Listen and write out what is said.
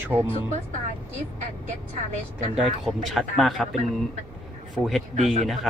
ชม Superstar Give and Get Challenge กันได้คมชัดมากครับ เป็น Full HD นะครับ